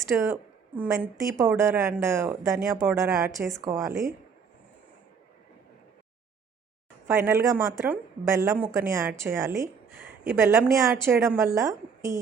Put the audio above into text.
Next మెంతి powder and dhaniya powder add చేసుకోవాలి. ఫైనల్గా మాత్రం బెల్లం ముక్కని యాడ్ చేయాలి. ఈ బెల్లంని యాడ్ చేయడం వల్ల ఈ